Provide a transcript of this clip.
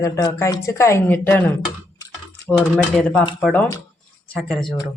കേട്ടോ. കഴിച്ച് കഴിഞ്ഞിട്ടാണ് ഓർമ്മ കിട്ടിയത് പപ്പടവും ചക്കരച്ചോറും.